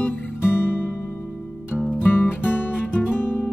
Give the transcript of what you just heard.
(no speech)